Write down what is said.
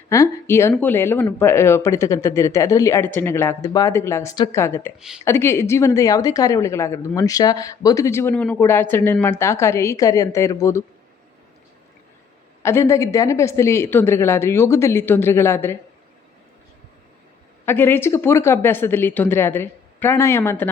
ಈ ಅನುಕೂಲ ಎಲ್ಲವನ್ನು ಪಡಿತಕ್ಕಂಥದ್ದಿರುತ್ತೆ. ಅದರಲ್ಲಿ ಅಡಚಣೆಗಳಾಗುತ್ತೆ, ಬಾಧೆಗಳಾಗ ಸ್ಟ್ರಕ್ ಆಗುತ್ತೆ. ಅದಕ್ಕೆ ಜೀವನದ ಯಾವುದೇ ಕಾರ್ಯಾವಳಿಗಳಾಗಿರ್ಬೋದು, ಮನುಷ್ಯ ಭೌತಿಕ ಜೀವನವನ್ನು ಕೂಡ ಆಚರಣೆ ಮಾಡ್ತಾ ಆ ಕಾರ್ಯ ಈ ಕಾರ್ಯ ಅಂತ ಇರ್ಬೋದು. ಅದರಿಂದಾಗಿ ಧ್ಯಾನಾಭ್ಯಾಸದಲ್ಲಿ ತೊಂದರೆಗಳಾದರೆ, ಯೋಗದಲ್ಲಿ ತೊಂದರೆಗಳಾದರೆ, ಹಾಗೆ ರೇಚಕ ಪೂರಕ ಅಭ್ಯಾಸದಲ್ಲಿ ತೊಂದರೆ ಆದರೆ, ಪ್ರಾಣಾಯಾಮ ಅಂತ.